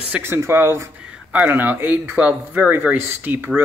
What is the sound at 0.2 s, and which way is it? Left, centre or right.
Speech, right.